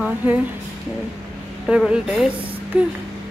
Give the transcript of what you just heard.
है travel desk.